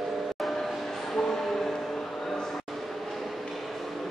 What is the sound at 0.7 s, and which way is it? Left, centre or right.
Music, centre.